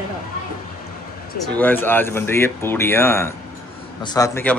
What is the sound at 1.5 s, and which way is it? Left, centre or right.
Speech, centre.